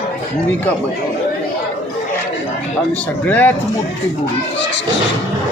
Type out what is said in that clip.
भूमिका बजावली आणि सगळ्यात मोठी भूमिका.